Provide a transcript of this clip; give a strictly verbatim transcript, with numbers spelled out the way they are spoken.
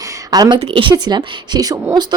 আরামবাগ থেকে এসেছিলাম, সেই সমস্ত।